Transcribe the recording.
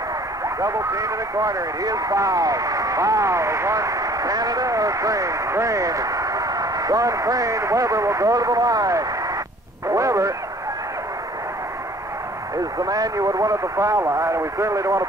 Double team in the corner, and he is fouled. Foul is on Canada or Crane? Crane. Don Crane, Weber will go to the line. Weber is the man you would want at the foul line, and we certainly don't want to